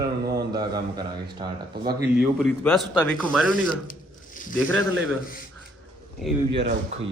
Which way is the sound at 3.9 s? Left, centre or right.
Left.